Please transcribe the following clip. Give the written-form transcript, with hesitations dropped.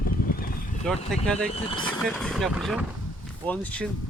Dört tekerlekli bisiklet yapacağım. Onun için.